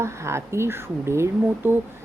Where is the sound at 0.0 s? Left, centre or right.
Right.